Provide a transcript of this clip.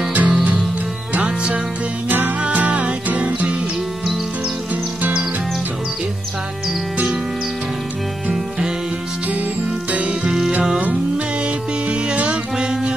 Not something I can be. So if I can be an A student, baby, oh, maybe when